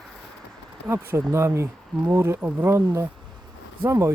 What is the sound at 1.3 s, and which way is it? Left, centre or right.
Speech, right.